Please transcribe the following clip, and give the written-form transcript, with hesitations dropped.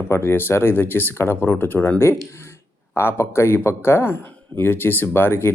ఏర్పాటు చేశారు. ఇది వచ్చేసి కడప రూట్ చూడండి. ఆ పక్క ఈ పక్క ఇది వచ్చేసి బారికేడ్.